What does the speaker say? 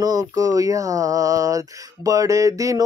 को याद, बड़े दिनों।